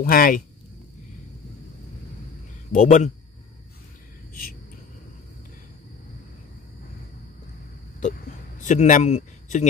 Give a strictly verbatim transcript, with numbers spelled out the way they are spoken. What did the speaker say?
Hai, bộ binh, sinh năm sinh.